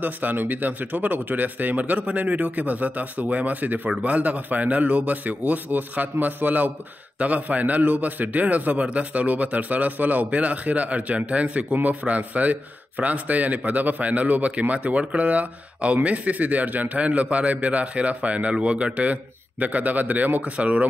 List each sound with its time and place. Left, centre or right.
0.0 s speech: right